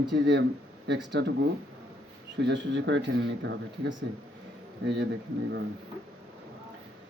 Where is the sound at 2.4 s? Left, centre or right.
Right.